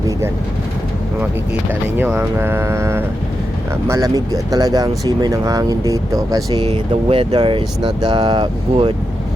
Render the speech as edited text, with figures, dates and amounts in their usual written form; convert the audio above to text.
Kaibigan. Makikita ninyo ang malamig talaga ang simoy ng hangin dito kasi the weather is not good.